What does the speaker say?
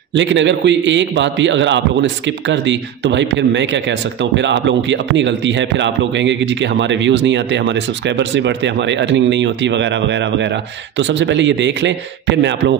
लेकिन अगर कोई एक बात भी अगर आप लोगों ने स्किप कर दी तो भाई फिर मैं क्या कह सकता हूँ, फिर आप लोगों की अपनी गलती है। फिर आप लोग कहेंगे कि जी कि हमारे व्यूज़ नहीं आते, हमारे सब्सक्राइबर्स नहीं बढ़ते, हमारे अर्निंग नहीं होती वगैरह वगैरह वगैरह। तो सबसे पहले ये देख लें, फिर मैं आप लोगों